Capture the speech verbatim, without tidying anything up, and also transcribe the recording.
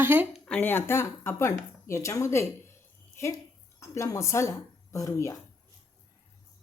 आहे आणि आता आपण याच्यामध्ये हे आपला मसाला भरूया.